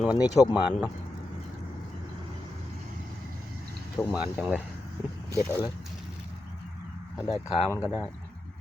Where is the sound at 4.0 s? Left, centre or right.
Centre.